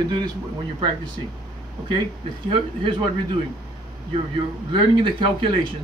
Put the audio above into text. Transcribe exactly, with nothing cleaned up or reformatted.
Do this when you're practicing. Okay, here's what we're doing. You're, you're learning the calculation.